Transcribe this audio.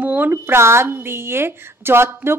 মন প্রাণ দিয়ে যত্ন।